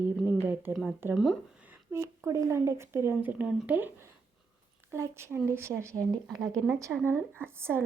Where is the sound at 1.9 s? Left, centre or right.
Right.